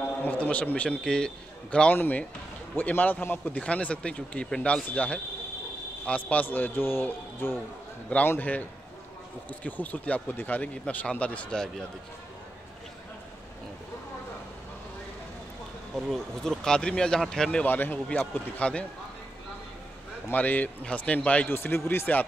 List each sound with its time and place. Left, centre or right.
0.2 s speech: left
1.0 s speech: centre
2.0 s a man's voice: left
3.5 s a man's voice: centre; by 7.5 s left
8.4 s speech: left
15.9 s speech: centre
17.6 s a man's voice: left
18.0 s speech: centre
20.2 s speech: left
21.5 s a man's voice: left